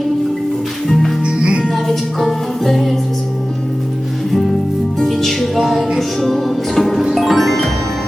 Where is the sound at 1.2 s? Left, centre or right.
Right.